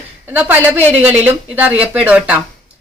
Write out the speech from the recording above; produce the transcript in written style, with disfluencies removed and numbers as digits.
എന്ന പല പേരുകളിലും ഇതറിയപ്പെടും.